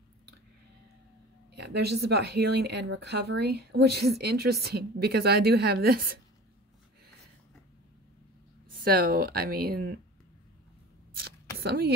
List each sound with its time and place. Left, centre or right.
1.5 s speech: right
8.8 s speech: right
11.1 s a sound: right